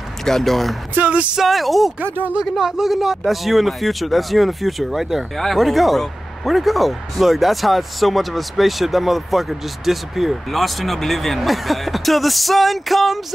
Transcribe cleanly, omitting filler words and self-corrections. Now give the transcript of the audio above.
God darn. Till the sun. Oh, god darn, look at not, look at not. That's you in the future. That's you in the future, right there. Yeah, I hope, Where'd it go? Bro. Where'd it go? Look, that's how it's so much of a spaceship. That motherfucker just disappeared. Lost in oblivion, my guy. Till the sun comes.